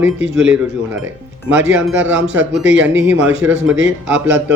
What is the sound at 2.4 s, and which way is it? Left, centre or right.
Speech, right.